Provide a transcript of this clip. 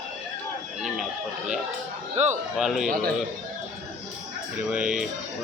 అన్నీ మేకపోతులే. వాళ్ళు 20.